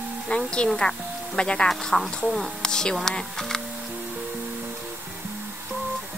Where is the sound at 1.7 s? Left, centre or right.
Centre.